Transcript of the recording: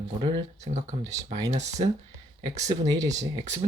거를 생각하면 되지. 마이너스 x분의 1이지. x분의